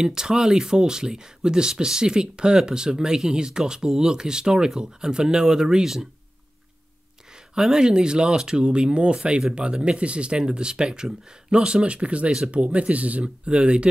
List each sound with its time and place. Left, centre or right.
0.0 s speech: centre
7.5 s speech: centre